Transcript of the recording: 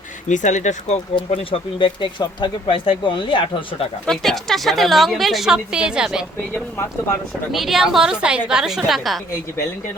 মিসালিটা company shopping bag tag সব থাকবে, price থাকবে অনলি 1800 টাকা। প্রত্যেকটার সাথে long belt সব পেয়ে যাবেন। সব পেয়ে যাবেন মাত্র 1200 টাকা। Medium বড় size, 1200 টাকা। এই যে ভ্যালেন্টাইন।